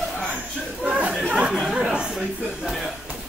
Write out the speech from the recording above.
Yeah.